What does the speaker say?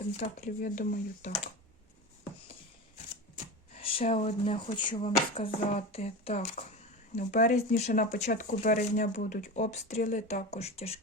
Пентаклів, я думаю, так. Ще одне хочу вам сказати. Так, у березні, ще на початку березня будуть обстріли, також тяжкі.